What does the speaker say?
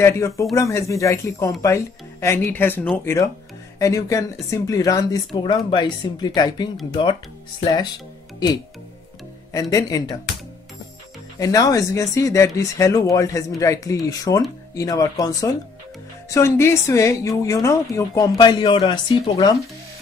That your program has been rightly compiled and it has no error, and you can simply run this program by simply typing ./a and then enter. And now as you can see that this hello world has been rightly shown in our console. So in this way you compile your C program.